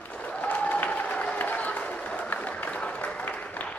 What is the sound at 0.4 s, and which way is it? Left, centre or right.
Applause, left.